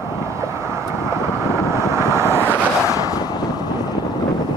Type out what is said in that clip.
(no speech)